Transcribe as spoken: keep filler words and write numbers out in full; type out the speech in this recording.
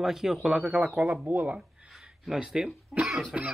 Aqui, ó, coloca aquela cola boa lá que nós temos.